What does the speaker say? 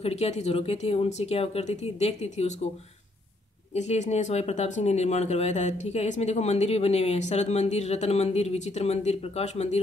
खिड़कियाँ थी, झरोखे थे, उनसे क्या करती थी, देखती थी उसको। इसलिए इसने सवाई प्रताप सिंह ने निर्माण करवाया था। ठीक है, इसमें देखो मंदिर भी बने हुए हैं, शरद मंदिर, रतन मंदिर, विचित्र मंदिर, प्रकाश मंदिर।